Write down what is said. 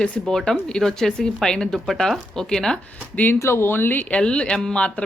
వచ్చేసి బాటమ్, ఇది వచ్చేసి పైన దుప్పట, ఓకేనా? దీంట్లో only L, ఎం మాత్రమే.